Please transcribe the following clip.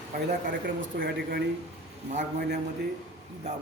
पहिला कार्यक्रम असतो या ठिकाणी माघ महिन्यामध्ये.